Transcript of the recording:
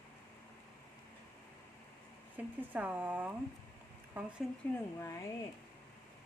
เส้นที่สอง ของเส้นที่หนึ่งไว้